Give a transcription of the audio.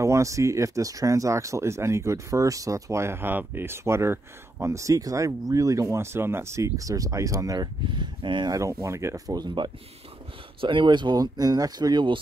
I want to see if this transaxle is any good first, so that's why I have a sweater on the seat, because I really don't want to sit on that seat because there's ice on there and I don't want to get a frozen butt. So anyways, well, in the next video we'll